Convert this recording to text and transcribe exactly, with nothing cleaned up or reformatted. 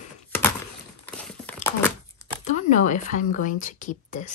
I don't know if I'm going to keep this.